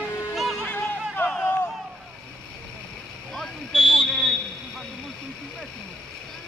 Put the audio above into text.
Odsuń ten murek, kurwa, ten mur stoi pół metru.